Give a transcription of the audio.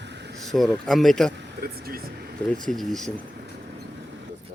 40. А мита? 38. 38.